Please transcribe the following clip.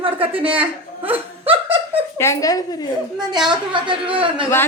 ಮಾಡ್ಕತೀನಿ. ಹೆಂಗ ಸರಿ. ನಾನು ಯಾವತ್ತೂ ಮಾತಾಡಿಲ್ವಲ್ಲ.